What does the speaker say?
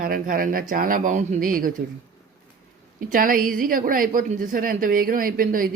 కారం కారంగా చాలా బాగుంటుంది. ఇగో చూడు, ఇది చాలా ఈజీగా కూడా అయిపోతుంది. చూసారా ఎంత వేగం అయిపోయిందో ఇది.